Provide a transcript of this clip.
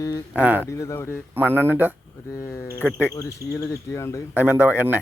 അടിയിലിതാ ഒരു മണ്ണെണ്ണ ഒരു കെട്ട്. ഒരു ശീല ചെറ്റിയാണ്ട്. അതിമെന്താ എണ്ണ?